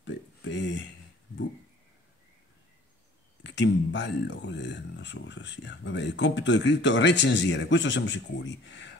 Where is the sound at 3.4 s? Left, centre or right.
Left.